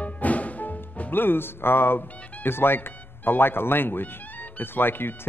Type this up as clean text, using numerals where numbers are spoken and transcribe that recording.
The blues is like a language. It's like you